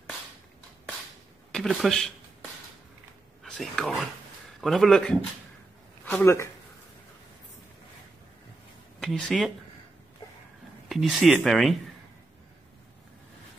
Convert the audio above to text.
Give it a push. That's it, go on. Go on, have a look. Have a look. Can you see it? Can you see it, Berry?